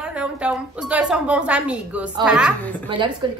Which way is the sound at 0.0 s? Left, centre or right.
Centre.